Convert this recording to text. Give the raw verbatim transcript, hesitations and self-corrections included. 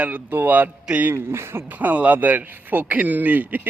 দোয়া টিম বাংলাদেশ ফকিন্নি।